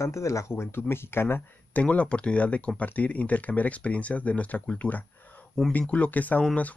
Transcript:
De la juventud mexicana, tengo la oportunidad de compartir e intercambiar experiencias de nuestra cultura, un vínculo que es aún más.